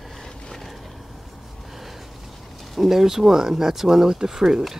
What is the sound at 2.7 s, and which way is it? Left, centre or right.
Speech, centre.